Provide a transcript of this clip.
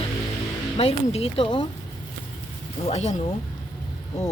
Mayroon dito, oh. Oh, ayan, oh. Oh.